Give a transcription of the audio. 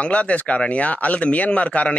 பங்களாதேஷ் காரணியா அல்லது மியான்மர் காரணி?